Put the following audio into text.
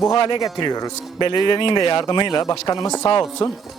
Bu hale getiriyoruz. Belediyenin de yardımıyla başkanımız sağ olsun.